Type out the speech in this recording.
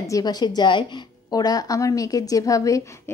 যে বাসে যায় ওরা আমার মেয়েকে যেভাবে